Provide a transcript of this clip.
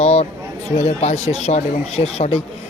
Shot সুরাজের পায়ে শেষ shot এবং শেষ শটেই।